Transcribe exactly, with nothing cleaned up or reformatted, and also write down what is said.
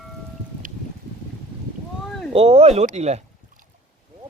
โอ้ยหลุดอีกเลย